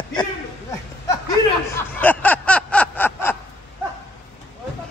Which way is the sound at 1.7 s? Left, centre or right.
Centre.